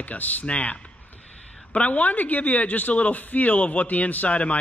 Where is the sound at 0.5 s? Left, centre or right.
Left.